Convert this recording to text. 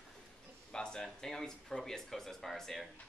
Basta, tengo mis propias cosas para hacer.